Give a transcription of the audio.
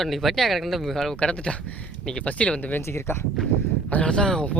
இன்னைக்கு பட்டியா கிடந்து கிடந்துட்டா. இன்றைக்கி பசியில் வந்து மேய்ஞ்சிக்கிருக்கா. அதனால தான்.